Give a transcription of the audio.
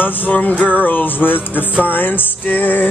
Muslim girls with defiant stare.